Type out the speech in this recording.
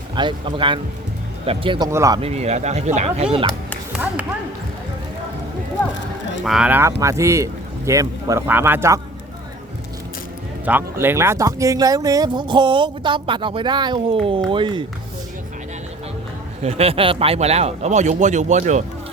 ไอ้กรรมการ แบบเที่ยงตรงตลอดไม่มีแล้วต้องให้ขึ้นหลังให้ขึ้นหลัง มาแล้วครับมาที่เกมเปิดขวามาจ็อก จ็อกเล็งแล้วจ็อกยิงเลยตรงนี้ผมโค้งพี่ต้อมปัดออกไปได้โอ้โหย ไปหมดแล้วแล้วบอกอยู่บนอยู่บนอยู่